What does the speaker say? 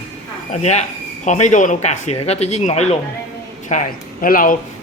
ค่ะ อันเนี้ยพอไม่โดนโอกาสเสียก็จะยิ่งน้อยลง จะได้ไม่ ใช่ แล้วเรา